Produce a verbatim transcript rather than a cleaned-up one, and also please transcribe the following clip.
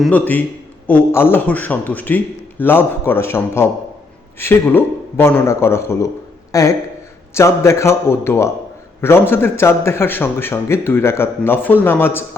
উন্নতি ও আল্লাহর সন্তুষ্টি লাভ করা সম্ভব। সেগুলো বর্ণনা করা হলো। এক, চাঁদ দেখা ও দোয়া। রমজানের চাঁদ দেখার সঙ্গে সঙ্গে দুই রাকাত নফল নামাজ।